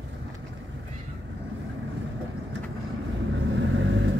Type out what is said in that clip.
(no speech)